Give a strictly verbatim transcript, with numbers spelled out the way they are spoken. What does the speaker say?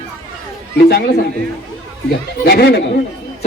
मी चांगलं सांगतो, घ- घाबरू नका.